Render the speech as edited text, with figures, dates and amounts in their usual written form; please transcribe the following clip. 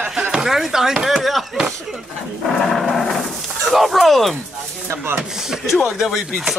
میں وی تاں ہی کہہ رہیا۔ No problem. Чувак, де ви піца?